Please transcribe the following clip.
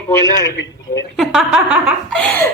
పోయిందని అనిపించింది.